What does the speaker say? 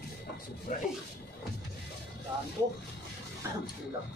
Sobra eh. Kanto. Kulang.